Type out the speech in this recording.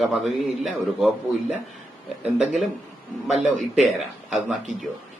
പദവിയും ഇല്ല, ഒരു കുഴപ്പവും ഇല്ല. എന്തെങ്കിലും വല്ല ഇട്ടുതരാം, അത് നക്കിക്കോ.